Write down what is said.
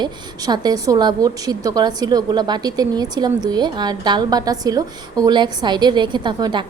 সাথে ছোলা বুট সিদ্ধ করা ছিল, ওগুলো বাটিতে নিয়েছিলাম ধুয়ে, আর ডাল বাটা ছিল, ওগুলো এক সাইডে রেখে তারপরে।